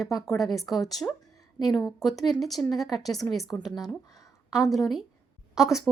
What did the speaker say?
కరివేపాకు కూడా వేసుకోవచ్చు. నేను కొత్తిమీరని చిన్నగా కట్ చేసుకుని వేసుకుంటున్నాను. అందులోని ఒక స్పూన్.